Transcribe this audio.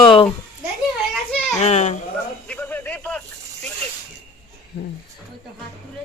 হ্যাঁ।